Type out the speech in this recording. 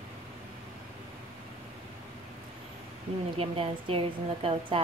You want to come downstairs and look outside?